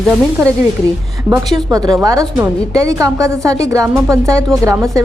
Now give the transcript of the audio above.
जमीन खरेदी विक्री, बक्षीसपत्र, वारस नोंद इत्यादी कामकाजासाठी ग्रामपंचायत व ग्रामसेवक.